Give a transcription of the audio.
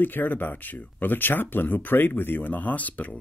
Cared about you, or the chaplain who prayed with you in the hospital.